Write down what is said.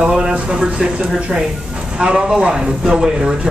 LONS number 6 in her train, out on the line with no way to return.